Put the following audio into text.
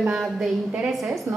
De intereses, ¿no?